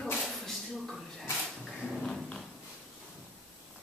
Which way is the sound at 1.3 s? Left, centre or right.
Centre.